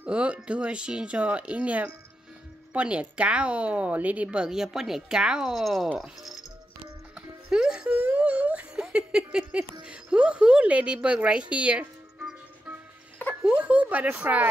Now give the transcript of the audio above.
Tus ua si ntso ib niag poj niam kab os, ladybug yog poj niam kab os. Hoo hoo, ladybug right here. Hoo hoo, butterfly.